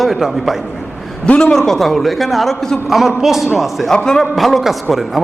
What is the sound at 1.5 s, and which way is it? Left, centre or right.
A man's voice, centre.